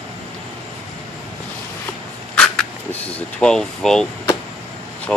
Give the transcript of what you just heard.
This is a 12 volt.